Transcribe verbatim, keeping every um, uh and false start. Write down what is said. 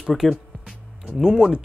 Porque no monitor